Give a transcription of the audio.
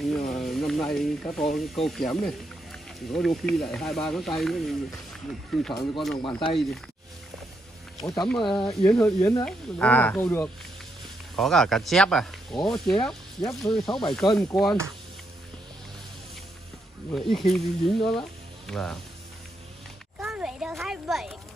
Nhưng mà năm nay cá to câu kém này, có đôi khi lại hai ba ngón tay nữa, thỉnh thoảng con bằng bàn tay thì có tắm yến hơn yến đấy, à, câu được. Có cả cá chép à? Có chép, chép 6-7 cân con. Ít khi dính nó lắm. Vâng. Con bị được 27.